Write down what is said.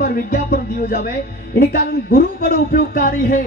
विज्ञापन दियो जावे। इण कारण गुरु बड़ो उपयोगकारी है।